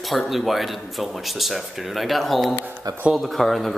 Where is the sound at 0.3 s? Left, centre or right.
Centre.